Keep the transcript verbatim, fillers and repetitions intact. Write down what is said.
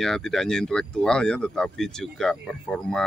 Tidak hanya intelektual ya, tetapi juga performa.